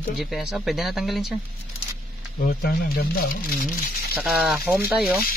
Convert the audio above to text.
GPS. Oh, pwede na tanggalin, sir. Putang na, ang ganda oh. Saka home tayo.